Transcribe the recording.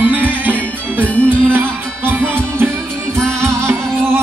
แม่ตึงรักก็คงถึงคา